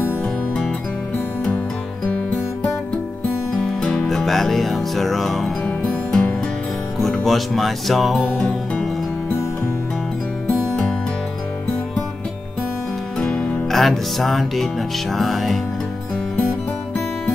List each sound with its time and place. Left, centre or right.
2.0 s music: left
3.6 s music: centre
7.0 s speech: centre
8.4 s music: centre
13.2 s music: centre